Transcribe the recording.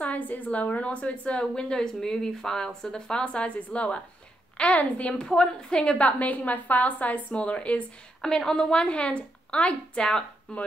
Size is lower, and also it's a Windows Movie file, so the file size is lower. And the important thing about making my file size smaller is, I mean, on the one hand, I doubt most